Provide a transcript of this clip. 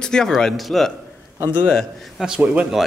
To the other end, look, under there. That's what it went like.